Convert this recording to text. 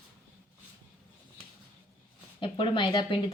ఎప్పుడు మైదా పిండి.